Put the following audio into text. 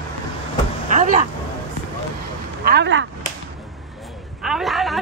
Habla. Habla. Habla, habla.